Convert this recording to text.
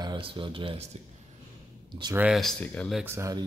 How to spell drastic? Drastic. Alexa, how do